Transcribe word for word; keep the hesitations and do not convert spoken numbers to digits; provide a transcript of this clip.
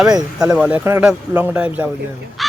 যাবে তাহলে বলো, এখন একটা লং ড্রাইভ যাবো।